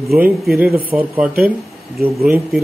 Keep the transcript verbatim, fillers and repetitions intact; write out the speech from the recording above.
Growing period for cotton, जो growing period.